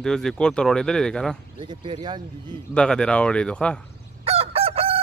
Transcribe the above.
دی اوس دې کور ته راوړېدلی دی که نه؟ دې کې پیریان دي. دغه دې راوړېدو ښه.